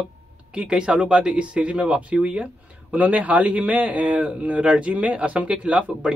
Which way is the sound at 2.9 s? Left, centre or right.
Right.